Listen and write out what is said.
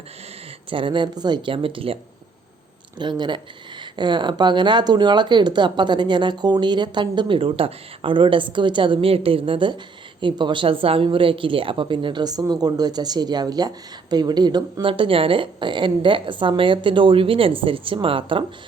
ചില നേരത്ത് സഹിക്കാൻ പറ്റില്ല. അങ്ങനെ അപ്പം അങ്ങനെ ആ തുണികളൊക്കെ എടുത്ത് അപ്പം തന്നെ ഞാൻ ആ കോണീരെ തണ്ടും ഇടും കേട്ടോ. അവിടെ ഒരു ഡെസ്ക് വെച്ച് അതുമേ ഇട്ടിരുന്നത്. ഇപ്പോൾ പക്ഷെ അത് സ്വാമി മുറിയാക്കിയില്ലേ, അപ്പോൾ പിന്നെ ഡ്രസ്സൊന്നും കൊണ്ടുവച്ചാൽ ശരിയാവില്ല. അപ്പോൾ ഇവിടെ ഇടും. എന്നിട്ട് ഞാൻ എന്റെ സമയത്തിന്റെ ഒഴിവിനനുസരിച്ച് മാത്രം.